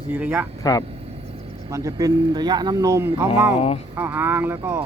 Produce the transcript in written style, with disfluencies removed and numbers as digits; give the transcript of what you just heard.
สี่ระยะ ครับ มันจะเป็นระยะน้ำนมข้าวเม่า อ๋อ ข้าวหางแล้วก็